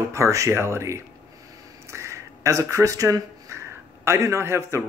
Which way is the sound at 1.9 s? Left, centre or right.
Right.